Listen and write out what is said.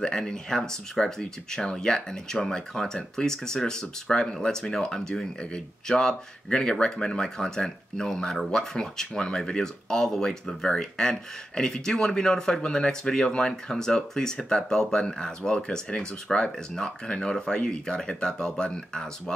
The end and you haven't subscribed to the YouTube channel yet and enjoy my content, please consider subscribing. It lets me know I'm doing a good job. You're going to get recommended my content no matter what from watching one of my videos all the way to the very end. And if you do want to be notified when the next video of mine comes out, please hit that bell button as well, because hitting subscribe is not going to notify you. You got to hit that bell button as well.